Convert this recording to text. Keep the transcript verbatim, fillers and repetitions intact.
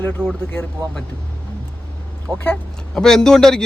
കൊടുത്ത് കയറി പോകാൻ പറ്റും. ഓക്കെ. അപ്പോൾ എന്തുകൊണ്ടായിരിക്കും?